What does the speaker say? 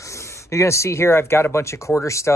You're gonna see here, I've got a bunch of quarter stuff.